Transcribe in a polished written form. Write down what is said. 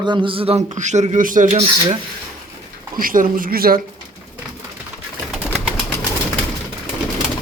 Hızlıdan kuşları göstereceğim size. Kuşlarımız güzel.